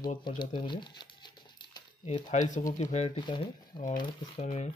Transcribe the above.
बहुत पड़ जाता है मुझे। ये थाई सोको की वैरायटी का है और इसका मैं।